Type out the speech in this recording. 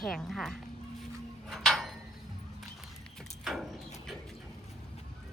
ข็งค่ะ